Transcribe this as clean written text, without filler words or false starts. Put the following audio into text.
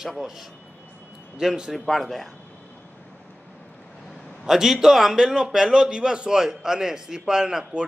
શકો છો. જેમ શ્રીપાળ ગયા, હજી તો આંબેલનો પહેલો દિવસ હોય અને શ્રીપાળના કોઢ.